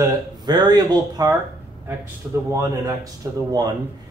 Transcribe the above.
The variable part, x to the 1 and x to the 1.